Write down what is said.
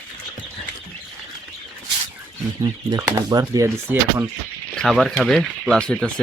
দেখুন একবার দিয়ে দিছি, এখন খাবার খাবে, প্লাস হইতাছে।